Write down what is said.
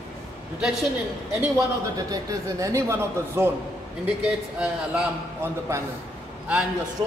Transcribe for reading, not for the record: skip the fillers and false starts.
Detection in any one of the detectors in any one of the zone indicates an alarm on the panel, and your strobe.